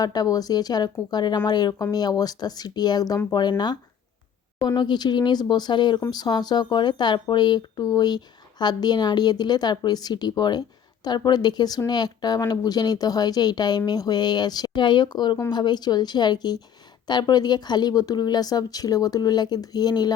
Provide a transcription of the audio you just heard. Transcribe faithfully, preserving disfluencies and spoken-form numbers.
কুকারটা বসিয়েছি, আর কুকারের আমার এরকমই অবস্থা, সিটি একদম পড়ে না। কোনো কিছু জিনিস বসালে এরকম শ শ করে, তারপরে একটু ওই হাত দিয়ে নাড়িয়ে দিলে তারপরে সিটি পড়ে। তারপরে দেখে শুনে একটা মানে বুঝে নিতে হয় যে এই টাইমে হয়ে গেছে। যাই হোক, ওরকমভাবেই চলছে আর কি। তারপরে এদিকে খালি বোতলগুলো সব ছিল, বোতলগুলোকে ধুয়ে নিলাম।